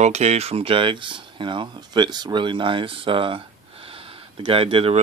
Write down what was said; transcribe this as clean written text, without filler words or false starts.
Roll cage from Jegs, you know, it fits really nice. The guy did a